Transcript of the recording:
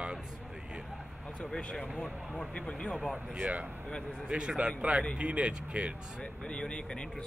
Dance a year. Also wish more people knew about this. Yeah. Because this is They should attract teenage kids. Very, very unique and interesting.